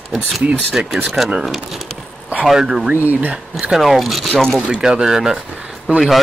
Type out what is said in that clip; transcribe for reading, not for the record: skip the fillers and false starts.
And Speedstick is kind of hard to read. It's kind of all jumbled together and really hard.